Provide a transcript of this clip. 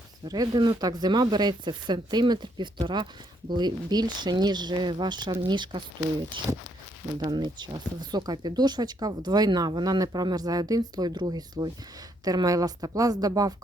Всередину. Так, зима береться сантиметр, півтора більше, ніж ваша ніжка стоячи на даний час. Висока підошвочка, двойна, вона не промерзає, один слой, другий слой. Термоеластопласт добавка.